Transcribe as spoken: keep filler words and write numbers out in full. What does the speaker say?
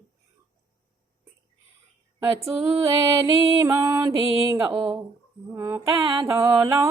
Chú e li mong thì ngộ cá thò lo.